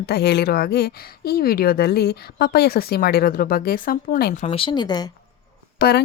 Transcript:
ಅಂತ ಹೇಳಿರೋ ಹಾಗೆ ಈ ವಿಡಿಯೋದಲ್ಲಿ ಪಪ್ಪಾಯ ಸಸಿ ಮಾಡಿರೋದ್ರ ಬಗ್ಗೆ ಸಂಪೂರ್ಣ ಇನ್ಫಾರ್ಮೇಷನ್ ಇದೆ.